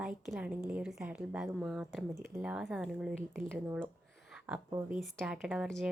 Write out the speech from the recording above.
ബൈക്കിലാണെങ്കിൽ ഈ ഒരു saddle bag മാത്രം മതി, എല്ലാ സാധനങ്ങളും ഇതിലിരുന്നോളും. അപ്പോൾ we started our.